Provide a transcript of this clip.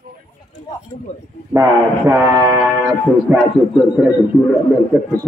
បាទ សាធុ សាធុ កូនស្រីទាំងពីរនាក់មានចិត្ត។